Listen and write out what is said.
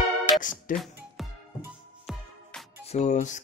Next, so.